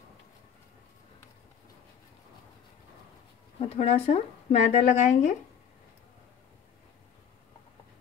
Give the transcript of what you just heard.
और थोड़ा सा मैदा लगाएंगे।